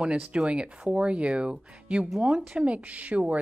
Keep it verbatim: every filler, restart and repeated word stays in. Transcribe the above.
Is doing it for you, you want to make sure.